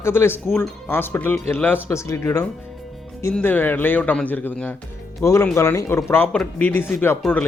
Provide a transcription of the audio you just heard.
பக்கத்தில் school, hospital எல்லா ஸ்பெசிலிட்டியோடும் இந்த லேஅவுட் அமைஞ்சிருக்குதுங்க. கோகுலம் காலனி ஒரு proper DTCP approved.